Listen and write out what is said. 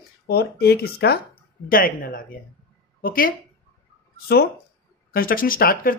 और एक इसका डायगोनल आ गया है। Okay, so construction start करते।